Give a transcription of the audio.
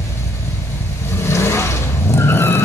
(no speech)